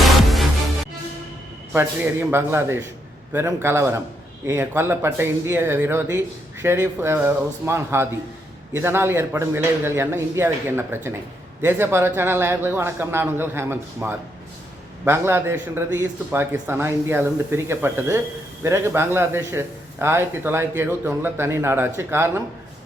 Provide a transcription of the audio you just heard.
பற்றி எரியும் பங்களாதேஷ் பெரும் கலவரம். கொல்லப்பட்ட இந்திய விரோதி ஷெரீப் உஸ்மான் ஹாதி. இதனால் ஏற்படும் விளைவுகள் என்ன? இந்தியாவிற்கு என்ன பிரச்சனை? தேசிய பறவை சேனல் நேயர்களுக்கு வணக்கம். நான் உங்கள் ஹேமந்த் குமார். பங்களாதேஷ்ன்றது ஈஸ்ட் பாகிஸ்தானாக இந்தியாவிலிருந்து பிரிக்கப்பட்டது. பிறகு பங்களாதேஷ் 1971 தனி நாடாச்சு. காரணம்,